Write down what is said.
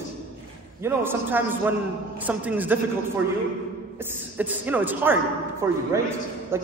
You know, sometimes when something is difficult for you, it's hard for you, right? Like